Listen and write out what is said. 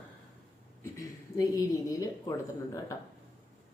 ഈ രീതിയിൽ കൊടുത്തിട്ടുണ്ട് കേട്ടോ.